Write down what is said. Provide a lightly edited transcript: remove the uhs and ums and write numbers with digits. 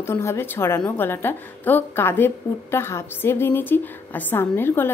মতন হবে ছড়ানো গলাটা। তো কাঁধে পুটটা হাফ শেপ দিয়ে নিয়েছি, আর সামনের গলা।